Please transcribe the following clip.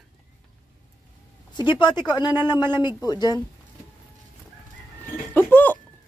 Sige po, ate ko, ano na lang malamig po dyan. Upo!